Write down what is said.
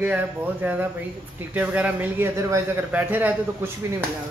गया है बहुत ज़्यादा भाई, टिकटें वगैरह मिल गई, अदरवाइज़ अगर बैठे रहते तो कुछ भी नहीं मिलना।